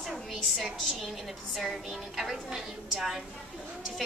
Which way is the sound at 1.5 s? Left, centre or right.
Centre.